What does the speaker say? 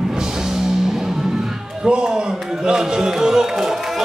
Come Luat-o cu rupu.